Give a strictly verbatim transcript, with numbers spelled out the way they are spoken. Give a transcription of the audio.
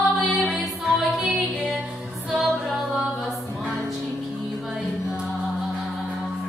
Вы высокие, забрала вас, мальчики, война.